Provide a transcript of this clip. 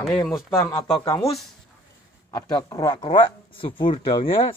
Ini mustam atau kamus, ada keruak-keruak, subur daunnya.